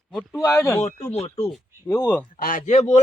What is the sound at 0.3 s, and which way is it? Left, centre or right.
Speech, left.